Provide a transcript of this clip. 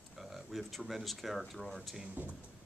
We have tremendous character on our team.